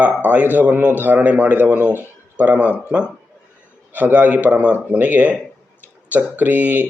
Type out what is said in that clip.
ಆಯುಧವನ್ನು ಧಾರಣೆ ಮಾಡಿದವನು ಪರಮಾತ್ಮ. ಹಾಗಾಗಿ ಪರಮಾತ್ಮನಿಗೆ ಚಕ್ರೀ.